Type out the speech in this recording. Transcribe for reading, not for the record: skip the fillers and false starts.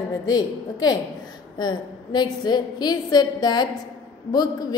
Okay. Next, he said that book.